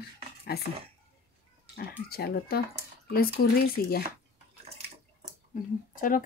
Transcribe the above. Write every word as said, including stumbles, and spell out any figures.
Así. Ajá, echarlo todo. Lo escurrís y ya. Uh-huh. Solo